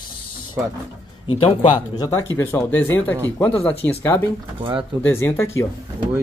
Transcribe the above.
4. Então 4. Já tá aqui, pessoal. O desenho tá aqui. Quantas latinhas cabem? 4. O desenho tá aqui, ó. 8.